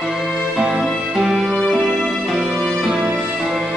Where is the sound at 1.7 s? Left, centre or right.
Centre.